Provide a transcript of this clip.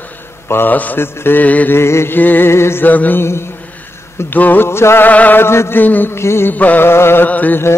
पास तेरे ये ज़मीं दो चार दिन की बात है।